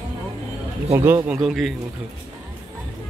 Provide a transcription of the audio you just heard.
Monggo, monggo nggih, monggo.